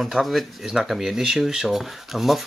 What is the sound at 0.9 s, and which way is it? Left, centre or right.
Speech, centre.